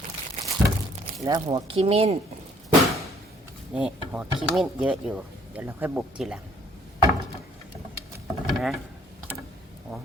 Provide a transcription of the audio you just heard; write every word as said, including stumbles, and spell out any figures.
แล้วหัวขี้มิ้น นี่หัวขี้มิ้นเยอะอยู่ เดี๋ยวเราค่อยบุบทีหลัง นะ หัว